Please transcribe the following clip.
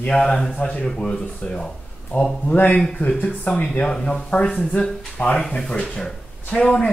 이하라는 사실을 보여줬어요. A blank 특성인데요. In a person's body temperature. 체온에.